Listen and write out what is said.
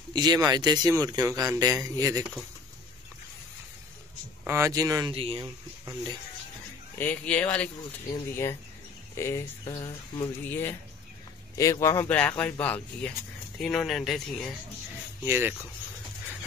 ये हमारी देसी मुर्गियों का अंडे हैं, ये देखो आज इन्होंने दिए हैं अंडे। एक ये वाले कबूतरी ने दिए हैं, एक मुर्गी है, एक वहाँ ब्लैक वाली भाग गई है। तीनों ने अंडे दिए हैं, ये देखो।